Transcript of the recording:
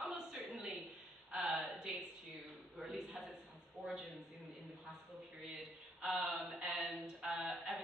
Almost certainly dates to, or at least has its origins in the classical period, and